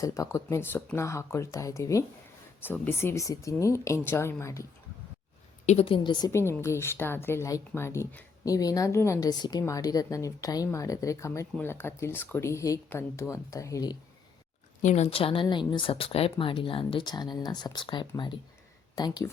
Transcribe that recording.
ಸ್ವಲ್ಪ ಕೊತ್ತಂಬರಿ ಸೊಪ್ಪನ್ನ ಹಾಕ್ಕೊಳ್ತಾ ಇದ್ದೀವಿ. ಸೊ ಬಿಸಿ ಬಿಸಿ ತಿನ್ನಿ, ಎಂಜಾಯ್ ಮಾಡಿ. ಇವತ್ತಿನ ರೆಸಿಪಿ ನಿಮಗೆ ಇಷ್ಟ ಆದರೆ ಲೈಕ್ ಮಾಡಿ. ನೀವೇನಾದರೂ ನನ್ನ ರೆಸಿಪಿ ಮಾಡಿರೋದನ್ನ ನೀವು ಟ್ರೈ ಮಾಡಿದ್ರೆ ಕಮೆಂಟ್ ಮೂಲಕ ತಿಳಿಸ್ಕೊಡಿ ಹೇಗೆ ಬಂತು ಅಂತ ಹೇಳಿ. ನೀವು ನನ್ನ ಚಾನಲ್ನ ಇನ್ನೂ ಸಬ್ಸ್ಕ್ರೈಬ್ ಮಾಡಿಲ್ಲ ಅಂದರೆ ಚಾನಲ್ನ ಸಬ್ಸ್ಕ್ರೈಬ್ ಮಾಡಿ. Thank you.